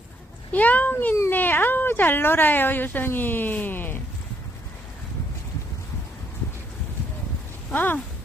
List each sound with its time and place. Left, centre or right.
0.5 s speech: centre
7.7 s speech: left